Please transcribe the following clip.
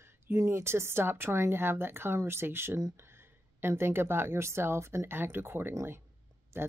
You need to stop trying to have that conversation and think about yourself and act accordingly.